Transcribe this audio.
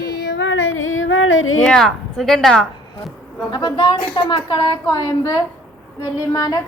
വളരെ വളരെ. സുഖണ്ടാ? അപ്പൊ ഇതാണ് ട്ടോ മക്കളെ കോയമ്പ്, വല്യമ്മാന്റെ.